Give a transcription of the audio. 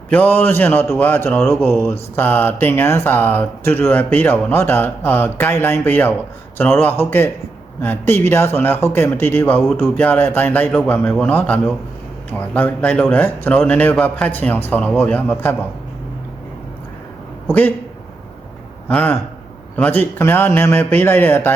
ပြောလို့ရှိရင်တော့သူကကျွန်တော်တို့ကိုစာသင်ခန်းစာ tutorial ပေးတာပေါ့နော်ဒါအာ guideline ပေးတာပေါ့။ကျွန်တော်တို့ကဟုတ်ကဲ့အဲသိပြီးသားဆိုရင်လည်းဟုတ်ကဲ့မသိသေးပါဘူးသူပြတဲ့အတိုင်း လိုက်လုပ်ပါမယ်ပေါ့နော်ဒါမျိုးဟိုလိုက်လိုက်လုပ်တယ်ကျွန်တော်တို့နည်းနည်းပါဖတ်ချင်ယောင်ဆောင်တော့ပေါ့ဗျာမဖတ်ပါဘူး။ Okay ဟာဒီမှာကြည့်ခင်ဗျားနာမည်ပေးလိုက်တဲ့အတိုင်း။